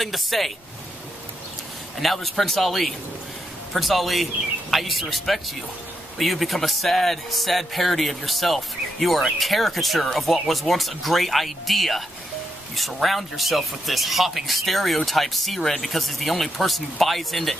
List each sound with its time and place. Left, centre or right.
0.0 s speech: centre
2.0 s speech: centre